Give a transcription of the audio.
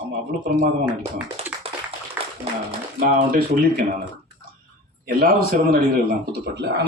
அவன் அவ்வளோ பிரமாதமாக நடிப்பான். நான் அவன்கிட்ட சொல்லியிருக்கேன். நான் எல்லாரும் சிறந்த நடிகர்கள் தான் கூத்துப்பட்டில். ஆனால்.